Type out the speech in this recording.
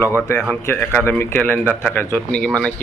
লগতে এখন academic calendar থাকে, য'ত নেকি মানে কি।